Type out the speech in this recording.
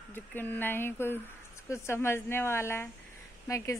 नहीं कोई कुछ समझने वाला है। मैं किस।